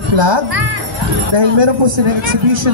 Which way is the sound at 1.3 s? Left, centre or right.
Right.